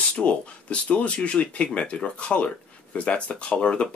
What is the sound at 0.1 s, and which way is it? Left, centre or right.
Speech, left.